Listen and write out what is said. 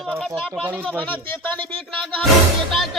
કોક તો કરવું જ મને પડશે. તેતાની બીક ના ગમે, તેતા.